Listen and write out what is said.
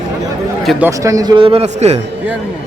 কি 10টায় নিয়ে চলে যাবেন আজকে?